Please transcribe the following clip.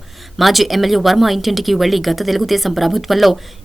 మాజీ ఎమ్మెల్యే వర్మ ఇంటింటికి వెళ్లి గత తెలుగుదేశం ప్రభుత్వంలో